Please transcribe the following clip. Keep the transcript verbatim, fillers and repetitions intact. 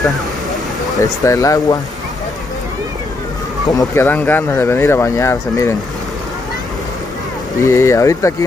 Está el agua, como que dan ganas de venir a bañarse, miren. Y ahorita aquí